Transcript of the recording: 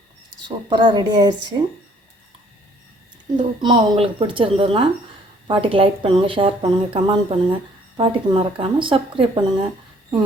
சூப்பராக ரெடி ஆயிடுச்சு. இந்த உப்புமா உங்களுக்கு பிடிச்சிருந்ததுன்னா பாட்டிக்கு லைக் பண்ணுங்கள், ஷேர் பண்ணுங்கள், கமெண்ட் பண்ணுங்கள். பாட்டிக்கு மறக்காமல் சப்ஸ்கிரைப் பண்ணுங்கள்.